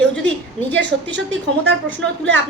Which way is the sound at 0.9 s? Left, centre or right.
Right.